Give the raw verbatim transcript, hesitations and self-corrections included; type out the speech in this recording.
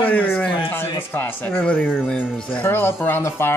Timeless classic. Everybody remembers that. Curl up around the fire.